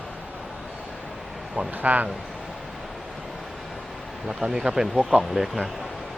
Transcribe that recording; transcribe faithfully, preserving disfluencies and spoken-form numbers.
หมอนข้าง แล้วก็นี่ก็เป็นพวกกล่องเล็กนะ